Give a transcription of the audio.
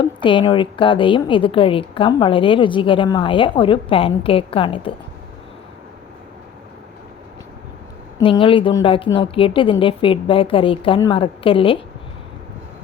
തേനൊഴിക്കാതെയും ഇത് കഴിക്കാം. വളരെ രുചികരമായ ഒരു പാൻ കേക്കാണിത്. നിങ്ങൾ ഇതുണ്ടാക്കി നോക്കിയിട്ട് ഇതിന്റെ ഫീഡ്ബാക്ക് അറിയിക്കാൻ മറക്കല്ലേ.